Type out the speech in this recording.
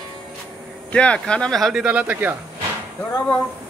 क्या खाना में हल्दी डाला था क्या? थोड़ा बहुत।